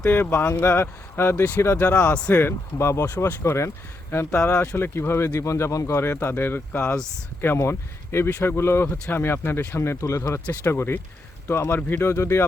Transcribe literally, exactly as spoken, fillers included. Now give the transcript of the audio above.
বাংলাদেশিরা যারা আছেন বা বসবাস করেন, তারা আসলে কিভাবে জীবনযাপন করে, তাদের কাজ কেমন, এই বিষয়গুলো হচ্ছে আমি আপনাদের সামনে তুলে ধরার চেষ্টা করি। তো আমার ভিডিও যদি।